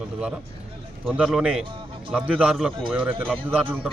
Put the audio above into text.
ద్వారా తొందరలోనే లబ్ధిదారులకు ఎవరైతే లబ్ధిదారులు ఉంటారో.